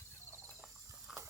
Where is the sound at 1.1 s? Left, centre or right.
Centre.